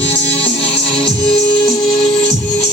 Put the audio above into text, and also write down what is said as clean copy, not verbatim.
(no speech)